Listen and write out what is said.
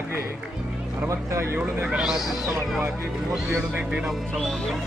67ನೇ ಗಣರಾಜ್ಯೋತ್ಸವ ಅಂಗವಾಗಿ 37ನೇ ಕ್ರೀಡಾ ಉತ್ಸವವನ್ನು.